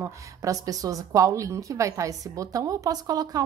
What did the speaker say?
para as pessoas qual link vai estar esse botão, ou eu posso colocar.